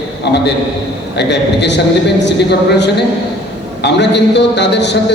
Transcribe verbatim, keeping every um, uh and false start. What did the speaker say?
আমাদের একটা অ্যাপ্লিকেশন দেবেন সিটি কর্পোরেশনে। আমরা কিন্তু তাদের সাথে।